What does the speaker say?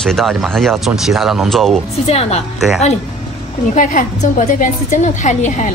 水稻，就马上就要种其他的农作物。是这样的。对呀。你快看，中国这边是真的太厉害了。